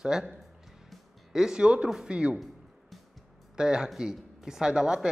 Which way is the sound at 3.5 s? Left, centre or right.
Centre.